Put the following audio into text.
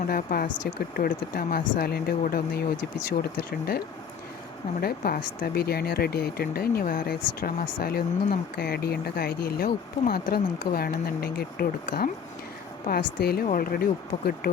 നമ്മുടെ ആ പാസ്റ്റയൊക്കെ ഇട്ട് കൊടുത്തിട്ട് ആ മസാലേന്റെ കൂടെ ഒന്ന് യോജിപ്പിച്ച് കൊടുത്തിട്ടുണ്ട്. നമ്മുടെ പാസ്ത ബിരിയാണി റെഡി ആയിട്ടുണ്ട്. ഇനി വേറെ എക്സ്ട്രാ മസാലയൊന്നും നമുക്ക് ആഡ് ചെയ്യേണ്ട കാര്യമില്ല. ഉപ്പ് മാത്രം നിങ്ങൾക്ക് വേണമെന്നുണ്ടെങ്കിൽ ഇട്ട് കൊടുക്കാം. പാസ്തയിൽ ഓൾറെഡി ഉപ്പൊക്കെ ഇട്ട്.